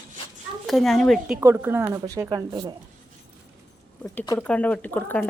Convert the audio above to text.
ഒക്കെ ഞാൻ വെട്ടിക്കൊടുക്കണതാണ്. പക്ഷേ കണ്ടില്ലേ, വെട്ടിക്കൊടുക്കാണ്ട് വെട്ടിക്കൊടുക്കാണ്ട്.